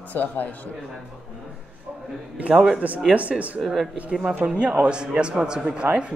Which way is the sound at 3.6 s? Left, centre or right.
Centre.